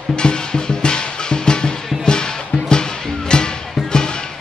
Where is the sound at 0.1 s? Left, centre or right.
Left.